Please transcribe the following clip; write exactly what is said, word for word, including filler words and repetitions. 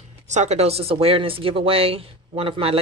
Sarcoidosis awareness giveaway. One of my